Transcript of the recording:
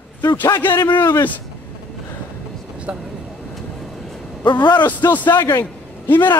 Through calculated maneuvers. But Barreto's still staggering. He may not